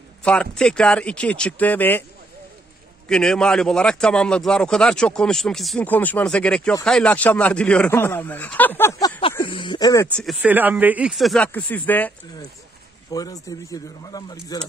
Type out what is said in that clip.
Fark tekrar 2'ye çıktı ve günü mağlup olarak tamamladılar. O kadar çok konuştum ki sizin konuşmanıza gerek yok. Hayırlı akşamlar diliyorum. Evet Selam Bey, ilk söz hakkı sizde. Evet. Poyraz'ı tebrik ediyorum. Adamlar güzel.